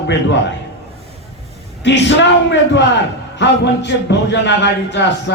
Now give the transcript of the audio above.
उमेदवार आहे. तिसरा उमेदवार हा वंचित बहुजन आघाडीचा.